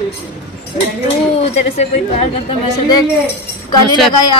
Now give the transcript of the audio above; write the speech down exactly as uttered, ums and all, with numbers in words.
तू तेरे से कोई प्यार करता है, मैं से देख काली लगाई।